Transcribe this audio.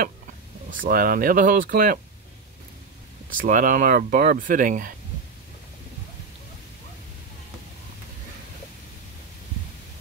Slide on the other hose clamp. Slide on our barb fitting.